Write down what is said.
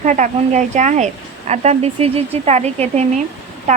टाकून घ्यायच्या आहेत. आता BCGची तारीख येथे मी.